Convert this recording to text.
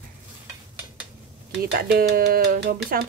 Okey, tak ada daun pisang.